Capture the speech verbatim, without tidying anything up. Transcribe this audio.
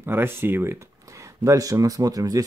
рассеивает. Дальше мы смотрим, здесь.